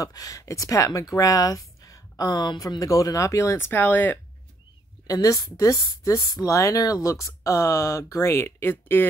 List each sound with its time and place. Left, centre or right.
0.0 s speech: left
2.8 s speech: left
5.0 s speech: left